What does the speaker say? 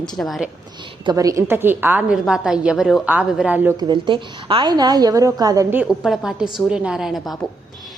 వారే. ఇక మరి ఇంతకీ ఆ నిర్మాత ఎవరో ఆ వివరాల్లోకి వెళ్తే ఆయన ఎవరో కాదండి, ఉప్పలపాటి సూర్యనారాయణ బాబు.